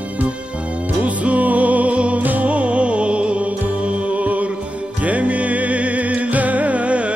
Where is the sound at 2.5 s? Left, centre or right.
Right.